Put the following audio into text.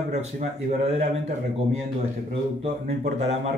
Próxima y verdaderamente recomiendo este producto, no importa la marca.